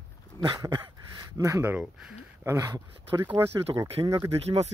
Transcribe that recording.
なんだろう、取り壊してるところ見学できます。